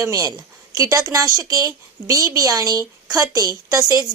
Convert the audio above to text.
मिळेल. कीटकनाशके, बी बियाणे, खते तसेच.